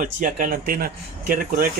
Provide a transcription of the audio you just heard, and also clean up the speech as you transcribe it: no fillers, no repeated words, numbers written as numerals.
El sí acá en la antena. Que recordar que